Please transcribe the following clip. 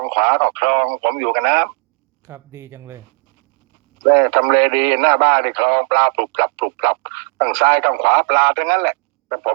ขวาก็คลองผมอยู่กับน้ำ ครับดีจังเลย แม่ทำเลดีหน้าบ้านนี่คลองปลาปลุกปลับปลุกปลับข้างซ้ายข้างขวาปลาทั้งนั้นแหละแต่ผม